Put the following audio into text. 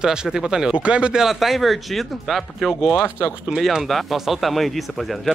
Acho que eu tenho que botar neutro. O câmbio dela tá invertido, tá? Porque eu gosto, eu acostumei a andar. Nossa, olha o tamanho disso, rapaziada. Já